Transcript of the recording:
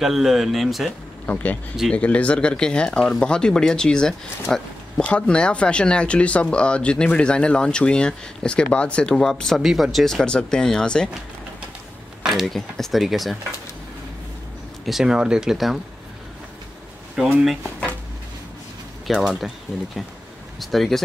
Name से। Okay जी। देखिए laser करके है और बहुत ही बढ़िया चीज़ है। बहुत नया फैशन है एक्चुअली। सब जितनी भी डिज़ाइनें लॉन्च हुई हैं इसके बाद से, तो वो आप सभी परचेज़ कर सकते हैं यहाँ से। ये देखिए इस तरीके से। इसे में और देख लेते हैं हम। टोन में। क्या बात है, ये देखिए इस तरीके से।